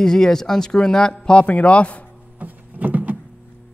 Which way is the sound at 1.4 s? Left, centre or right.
Left.